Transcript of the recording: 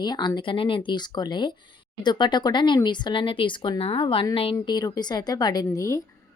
అందుకనే నేను తీసుకోలే. దుపట్టా కూడా నేను మీషోలోనే తీసుకున్నా. 190 రూపీస్ అయితే పడింది.